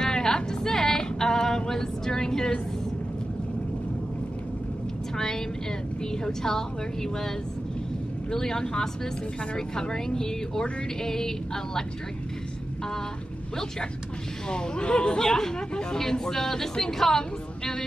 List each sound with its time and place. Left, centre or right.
0.1 s music: centre
1.0 s a sound: centre
5.1 s a sound: centre
6.2 s a woman's voice: centre
8.3 s speech: centre
14.5 s a woman's voice: left; by 17.2 s centre